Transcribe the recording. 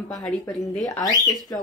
पहाड़ी परिंदे। आज के इस ब्लॉग।